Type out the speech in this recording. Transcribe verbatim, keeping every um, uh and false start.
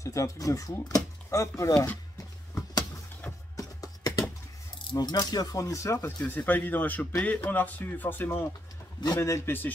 C'était un truc de fou. Hop là. Donc merci à fournisseur parce que c'est pas évident à choper. On a reçu forcément des manettes PlayStation.